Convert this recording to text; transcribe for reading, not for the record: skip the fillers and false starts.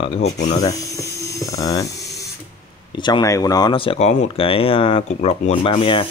Mở cái hộp của nó ra. Đấy. Thì trong này của nó sẽ có một cái cục lọc nguồn 30A.